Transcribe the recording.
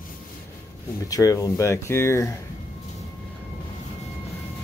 We'll be traveling back here.